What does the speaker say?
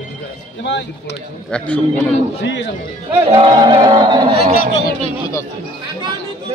115।